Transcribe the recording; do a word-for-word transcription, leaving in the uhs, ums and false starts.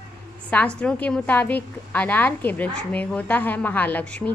शास्त्रों के मुताबिक अनार के वृक्ष में होता है महालक्ष्मी।